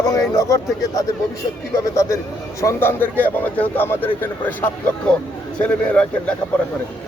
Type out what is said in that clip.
এবং এই নগর থেকে তাদের ভবিষ্যৎ কীভাবে তাদের সন্তানদেরকে, এবং যেহেতু আমাদের এখানে প্রায় 7 লক্ষ ছেলেমেয়েরা এখানে লেখাপড়া করে।